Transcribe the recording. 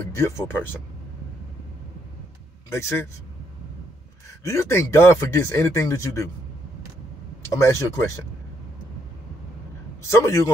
Forgetful person. Make sense? Do you think God forgets anything that you do? I'm going to ask you a question. Some of you are